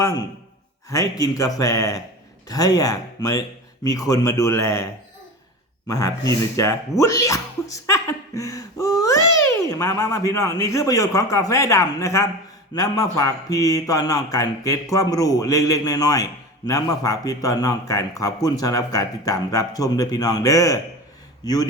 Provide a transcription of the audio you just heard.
ง ให้กินกาแฟ ถ้าอยากมามีคนมาดูแล มาหาพี่นะจ๊ะวุ้นเลี้ยวสั้น อุ้ยมามามาพี่น้อง นี่คือประโยชน์ของกาแฟดำนะครับนำมาฝากพี่ตอนน้องกันเก็บความรู้เล็กๆน้อยๆนำมาฝากพี่ตอนน้องกัน ขอบคุณสำหรับการติดตามรับชมด้วยพี่น้องเด้อ อยู่